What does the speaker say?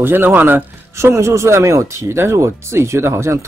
首先的话呢，说明书虽然没有提，但是我自己觉得好像。